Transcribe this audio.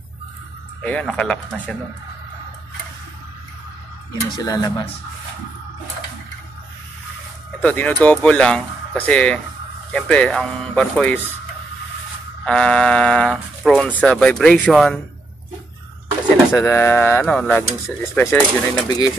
Ayun, nakalock na siya doon. Hindi na siya lalabas. Ito, dinodouble lang kasi siyempre ang barko is prone sa vibration kasi nasa ano, laging, especially during navigation.